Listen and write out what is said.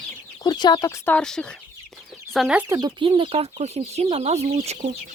Курчаток старших занести до півника кохінхіна на злучку.